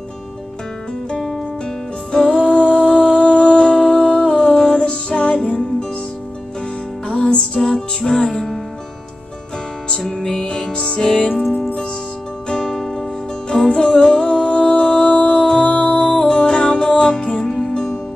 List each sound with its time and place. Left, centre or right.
2.1 s music: left
7.2 s music: left
9.8 s music: centre
10.4 s music: left
12.4 s music: centre
17.5 s music: centre